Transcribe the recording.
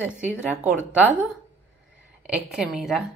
De sidra cortado. Es que mira.